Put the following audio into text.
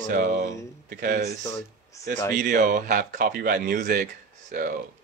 So because this video have copyright music, so.